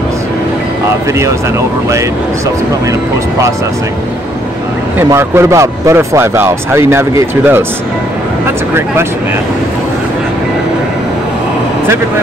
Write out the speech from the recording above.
Video is then overlaid subsequently into post-processing. Hey Mark, what about butterfly valves? How do you navigate through those? That's a great question, man. Typically,